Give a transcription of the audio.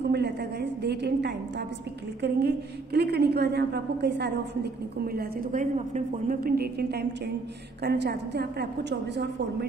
को मिल जाता है guys date and time. तो आप इस पर क्लिक करेंगे। क्लिक करने के बाद यहाँ पर आपको कई सारे ऑप्शन देखने को मिल जाते हैं। तो गाइस हम अपने फ़ोन में अपनी date and time change करना चाहते हैं तो यहाँ पर आपको 24 और फॉर्मेट।